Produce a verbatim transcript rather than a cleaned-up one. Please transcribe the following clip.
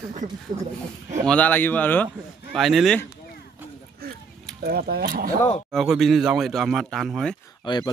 মজা লাগিব আৰু ফাইনেলি। আকৌ পিনি যাওঁ, এইটো আমাৰ টান হয় আৰু এইফালে।